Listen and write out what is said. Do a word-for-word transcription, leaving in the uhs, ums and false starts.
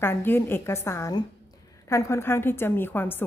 การยื่นเอกสาร ท่านค่อนข้างที่จะมีความสุข